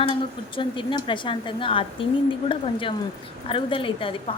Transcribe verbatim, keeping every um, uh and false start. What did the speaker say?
కూర్చొని తిన్నా ప్రశాంతంగా ఆ తినింది కూడా కొంచెం అరుగుదల అవుతుంది.